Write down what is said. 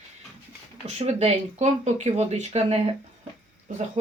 Швиденько, поки водичка не захолола.